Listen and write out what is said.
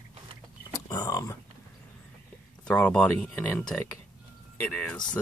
Throttle body and intake. It is.